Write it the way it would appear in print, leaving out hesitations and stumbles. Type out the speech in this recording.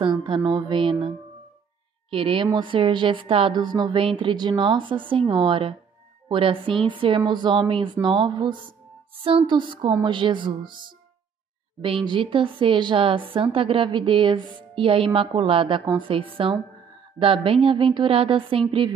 Santa Novena. Queremos ser gestados no ventre de Nossa Senhora, por assim sermos homens novos, santos como Jesus. Bendita seja a Santa Gravidez e a Imaculada Conceição da Bem-aventurada sempre.